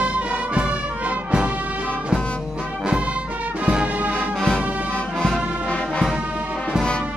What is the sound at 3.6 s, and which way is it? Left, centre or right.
Music, right.